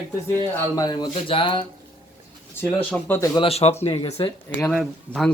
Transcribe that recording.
দেখতেছি আলমারির মধ্যে যা ছিল সম্পদ এগুলা সব নিয়ে গেছে। এখানে ভাঙ।